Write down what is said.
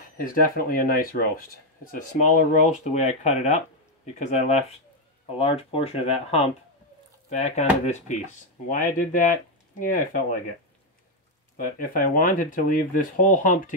Is definitely a nice roast. It's a smaller roast the way I cut it up because I left a large portion of that hump back onto this piece. Why I did that? Yeah, I felt like it. But if I wanted to leave this whole hump to